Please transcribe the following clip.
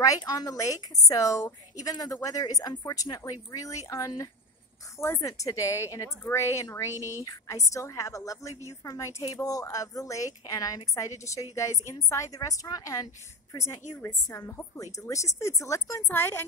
Right on the lake, so even though the weather is unfortunately really unpleasant today and it's gray and rainy, I still have a lovely view from my table of the lake, and I'm excited to show you guys inside the restaurant and present you with some hopefully delicious food. So let's go inside and